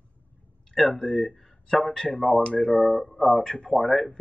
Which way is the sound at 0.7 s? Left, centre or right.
Centre.